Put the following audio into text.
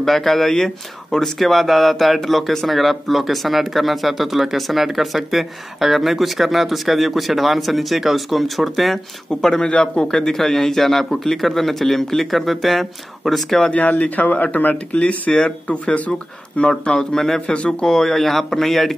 Back आ जाइए और उसके बाद आ जाता है ऐड लोकेशन। अगर आप लोकेशन ऐड करना चाहते हो तो लोकेशन ऐड कर सकते हैं, अगर नहीं कुछ करना है तो उसके बाद ये कुछ एडवांस है नीचे का, उसको हम छोड़ते हैं। ऊपर में जो आपको ओके दिख रहा है यहीं जाना, आपको क्लिक कर देना। चलिए हम क्लिक कर देते हैं और उसके बाद यहाँ लिखा हुआ automatically share to Facebook not now, तो मैंने फेसबुक को यहाँ पर नहीं ऐड।